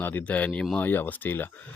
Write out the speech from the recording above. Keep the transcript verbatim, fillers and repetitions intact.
അതിദയനീയമായ അവസ്ഥയിലാണ്.